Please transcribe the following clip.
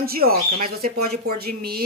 Mandioca, mas você pode pôr de milho.